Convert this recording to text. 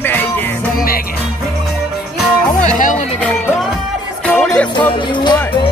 Megan. Megan. I want Helen to go up. I want to get close to the front.